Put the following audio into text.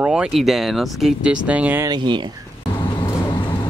Alrighty then, let's get this thing out of here.